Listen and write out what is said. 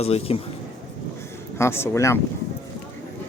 За яким газову лямпу.